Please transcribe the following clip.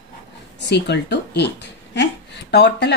Is equal to 8. Total.